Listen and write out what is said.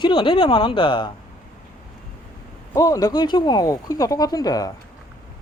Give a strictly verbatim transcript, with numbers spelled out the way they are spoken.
길이가 네 배만 한데. 어, 내 거 일칠공하고 크기가 똑같은데.